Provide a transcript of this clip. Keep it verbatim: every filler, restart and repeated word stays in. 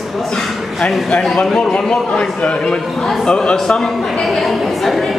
And and one more one more point, uh, Hemant. Uh, uh, some.